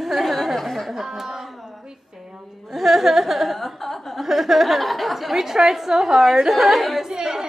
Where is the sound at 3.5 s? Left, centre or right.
Centre.